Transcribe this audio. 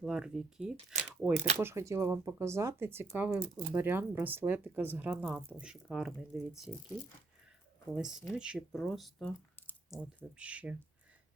Ларвікіт. Ой, також хотіла вам показати цікавий варіант браслетика з гранатом. Шикарний, дивіться, який. Класнючий просто. От вообще.